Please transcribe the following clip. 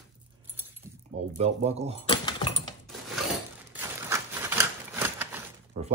Old belt buckle.